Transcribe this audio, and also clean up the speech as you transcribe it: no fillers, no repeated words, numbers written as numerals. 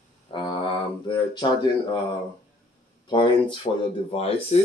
The charging points for your devices.